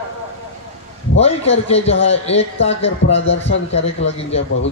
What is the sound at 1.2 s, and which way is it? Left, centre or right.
A man's voice, centre.